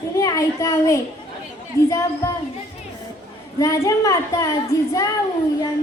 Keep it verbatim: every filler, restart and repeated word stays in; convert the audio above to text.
तिने ऐकावे. जिजाबा राजमाता जिजाऊ.